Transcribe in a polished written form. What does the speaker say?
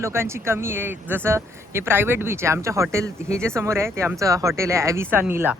लोकांची कमी आहे. जसं हे प्रायव्हेट बीच आहे. आमच्या हॉटेल हे जे समोर आहे ते आमचं हॉटेल आहे ॲविसा नीला.